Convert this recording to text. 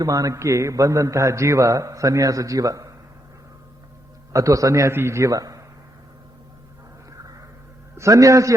ತೀರ್ಮಾನಕ್ಕೆ ಬಂದಂತಹ ಜೀವ ಸನ್ಯಾಸ ಜೀವ ಅಥವಾ ಸನ್ಯಾಸಿ ಜೀವ. ಸನ್ಯಾಸಿ.